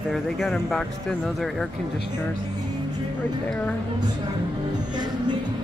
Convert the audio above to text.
There, they got them boxed in. Those are air conditioners right there.